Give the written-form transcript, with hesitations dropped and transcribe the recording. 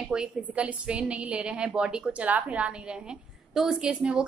कोई physical strain नहीं ले रहे हैं, बॉडी को चला फिरा नहीं रहे हैं, तो उस केस में वो।